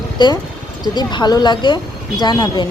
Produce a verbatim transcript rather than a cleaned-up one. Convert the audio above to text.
যদি ভালো লাগে জানাবেন।